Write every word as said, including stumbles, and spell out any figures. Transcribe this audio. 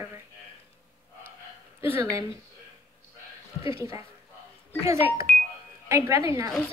Lose a limb. fifty-five. Because, like, I'd rather not lose.